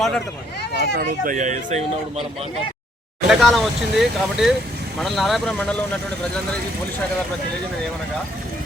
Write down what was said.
మాట్లాడొద్దయ్యా, SI ఉన్నప్పుడు మనం మాట్లాడు. ఎండాకాలం వచ్చింది కాబట్టి మన నారాయణపురం మండలంలో ఉన్నటువంటి ప్రజలందరికీ పోలీస్ శాఖ తరఫున తెలియజేయడం ఏమనగా,